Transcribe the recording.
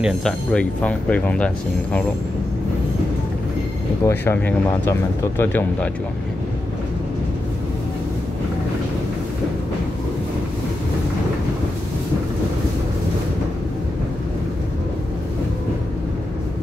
点站瑞芳站实行靠拢。如果喜欢片个马咱们多多点我们大家。